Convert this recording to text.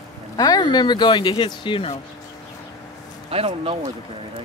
I remember going to his funeral. I don't know where they're buried.